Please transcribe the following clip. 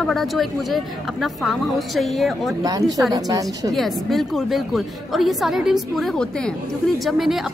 बड़ा जो एक मुझे अपना फार्म हाउस चाहिए और इतनी सारी चीज़। यस, बिल्कुल बिल्कुल। और ये सारे ड्रीम्स पूरे होते हैं, क्योंकि जब मैंने।